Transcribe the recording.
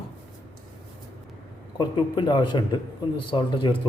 കുറച്ച് ഉപ്പിന്റെ ആവശ്യമുണ്ട്, ഒന്ന് സാൾട്ട് ചേർത്ത്.